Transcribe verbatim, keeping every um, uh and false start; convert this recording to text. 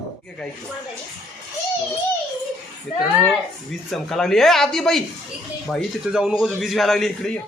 काय की. मित्रांनो, वीज चमका लागली. ए आधी बाई, बाई, तिथे जाऊ नकोस, वीज व्हायला लागली. इकडे ये.